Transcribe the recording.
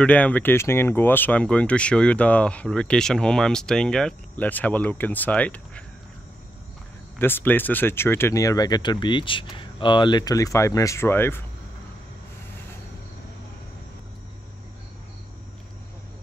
Today I'm vacationing in Goa, so I'm going to show you the vacation home I'm staying at. Let's have a look inside. This place is situated near Vagator Beach, literally 5 minutes drive.